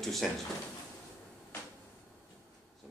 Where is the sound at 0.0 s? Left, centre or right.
Centre.